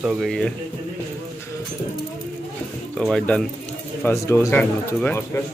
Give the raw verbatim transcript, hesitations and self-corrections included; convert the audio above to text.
हो गई है। तो भाई done, first dose done हो चुका है।